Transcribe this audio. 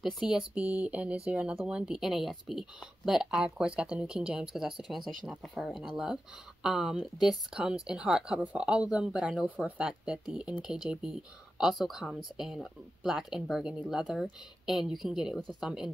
The CSB, and is there another one? The NASB. But I, of course, got the New King James because that's the translation I prefer and I love. This comes in hardcover for all of them, but I know for a fact that the NKJV also comes in black and burgundy leather, and you can get it with a thumb.